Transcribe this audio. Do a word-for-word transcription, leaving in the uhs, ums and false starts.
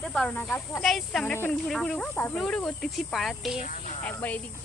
পারো না গাছ। গাইস, আমরা এখন ঘুরে ঘুরে ঘুরে ঘুরে করতেছি পাড়াতে, একবার এদিক।